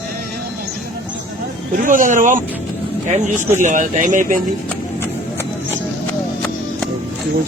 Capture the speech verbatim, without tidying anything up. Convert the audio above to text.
ఉరిపోతుంది బాబు, time చూసుకోవట్లేదు, time అయిపోయింది.